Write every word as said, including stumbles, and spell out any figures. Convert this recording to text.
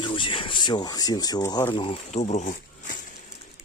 Друзі, все, всім всього гарного, доброго.